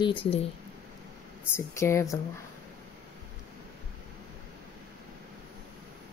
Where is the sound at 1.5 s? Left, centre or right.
Centre.